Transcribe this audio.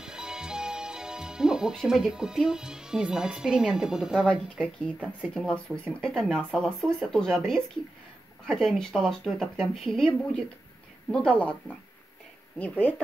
Ну, в общем, Эдик купил. Не знаю, эксперименты буду проводить какие-то с этим лососем. Это мясо лосося, тоже обрезки. Хотя я мечтала, что это прям филе будет. Ну да ладно. Не в этом.